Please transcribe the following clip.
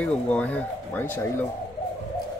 Cái gù rồi ha, 7 sợi luôn.